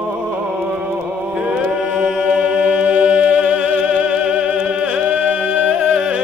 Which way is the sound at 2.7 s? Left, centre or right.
Right.